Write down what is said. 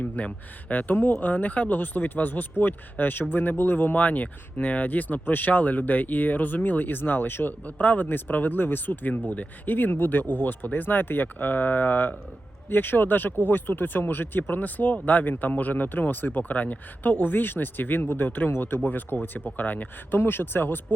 Днем. Тому нехай благословить вас Господь, щоб ви не були в омані, дійсно прощали людей і розуміли і знали, що праведний справедливий суд він буде, і він буде у Господа. І знаєте, як якщо навіть когось тут у цьому житті пронесло, да, він там може не отримав свої покарання, то у вічності він буде отримувати обов'язково ці покарання, тому що це Господь.